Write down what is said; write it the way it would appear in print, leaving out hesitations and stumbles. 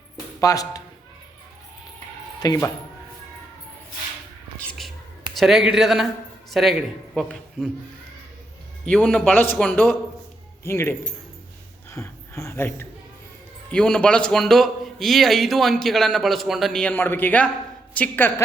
Fast ತಂಗಿ ಬಾ. ಸರಿಯಾಗಿಡ್ರಿ ಅದನ್ನು, ಸರಿಯಾಗಿಡಿ. ಓಕೆ. ಹ್ಞೂ, ಇವನ್ನು ಬಳಸ್ಕೊಂಡು ಹಿಂಗಿಡಿ. ಹಾಂ, ರೈಟ್. ಇವನ್ನು ಬಳಸ್ಕೊಂಡು, ಈ ಐದು ಅಂಕಿಗಳನ್ನು ಬಳಸ್ಕೊಂಡು ನೀ ಏನು ಮಾಡ್ಬೇಕೀಗ? ಚಿಕ್ಕ.